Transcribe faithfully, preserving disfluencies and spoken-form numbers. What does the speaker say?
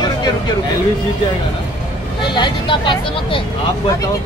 रुकिए रुकिए रुकिए। एलविश जीत जाएगा ना? लाइट इतना पास से मत। आप बताओ।